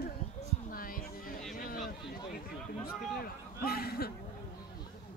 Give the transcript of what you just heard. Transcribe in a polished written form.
Nei, det er jo Fredrik Røkken spiller, da.